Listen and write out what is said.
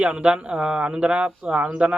अनुदाना.